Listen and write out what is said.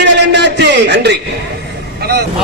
என்னாச்சு? நன்றி.